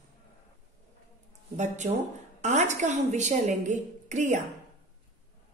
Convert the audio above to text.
बच्चों, आज का हम विषय लेंगे क्रिया।